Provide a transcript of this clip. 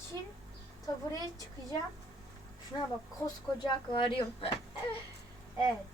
İçin tabureye çıkacağım. Şuna bak, koskoca akvaryum. Evet.